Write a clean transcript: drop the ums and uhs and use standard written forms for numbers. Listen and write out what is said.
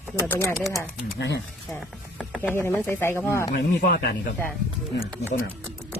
นวดบ่ยากเด้อค่ะ ง่าย จ้ะ แค่เฮ็ดให้มันใสๆ ก็พอ มันมีฟองอากาศนี่ครับ จ้ะ มีฟองน้ำ